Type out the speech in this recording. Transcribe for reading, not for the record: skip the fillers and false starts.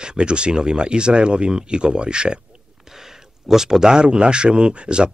Među sinovima Izraelovim i govoriše: Gospodaru našemu za